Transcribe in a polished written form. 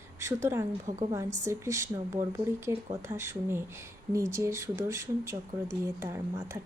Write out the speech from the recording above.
সুতরাং ভগবান শ্রীকৃষ্ণ বর্বরিকের কথা শুনে নিজের সুদর্শন চক্র দিয়ে তার মাথা।